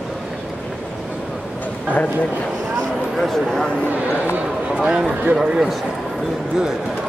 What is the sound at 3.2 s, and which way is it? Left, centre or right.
Speech, centre.